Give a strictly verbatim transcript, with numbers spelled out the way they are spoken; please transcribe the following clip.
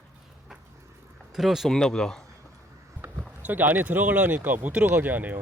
들어갈 수 없나 보다. 저기 안에 들어가려니까 못 들어가게 하네요.